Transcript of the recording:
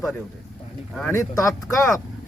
आले होते आणि तात्काळ.